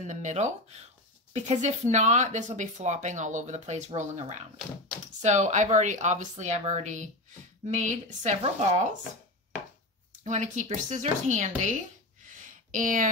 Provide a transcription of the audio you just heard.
In the middle, because if not, this will be flopping all over the place, rolling around. So I've already made several balls. You want to keep your scissors handy. And